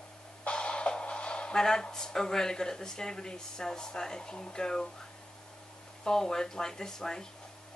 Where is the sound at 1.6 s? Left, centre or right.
Centre.